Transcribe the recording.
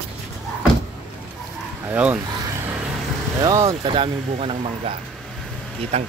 Ayun. Ayun, kadaming bunga ng mangga. Kitang